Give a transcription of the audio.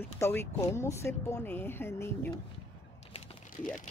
Toby, cómo se pone ese niño. Y aquí.